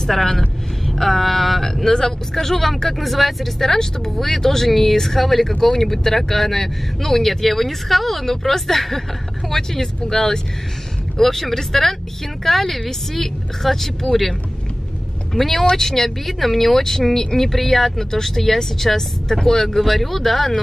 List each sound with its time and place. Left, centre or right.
0.0 s speech: centre
2.5 s speech: centre
3.6 s speech: centre
15.3 s speech: centre
19.8 s speech: centre